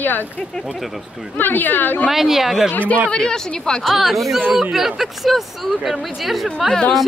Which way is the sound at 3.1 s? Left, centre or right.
Centre.